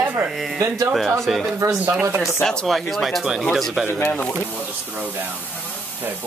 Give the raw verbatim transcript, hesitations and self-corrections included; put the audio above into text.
Then don't talk Yeah, see. about the person, talk about yourself. That's why he's my twin. He does it better than me. We'll just throw down. Okay.